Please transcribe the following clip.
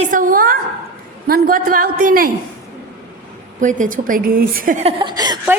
સૌ હો, મન ગોતવા આવતી નહીં. પોતે છુપાઈ ગઈ છે.